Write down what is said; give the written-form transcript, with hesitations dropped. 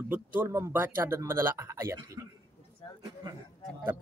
Betul membaca dan menelaah ayat ini.